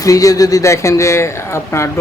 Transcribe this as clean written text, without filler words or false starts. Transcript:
ফ্রিজে যদি দেখেন যে আপনার।